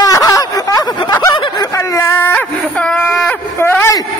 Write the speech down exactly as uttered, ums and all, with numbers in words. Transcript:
Allah! Ay!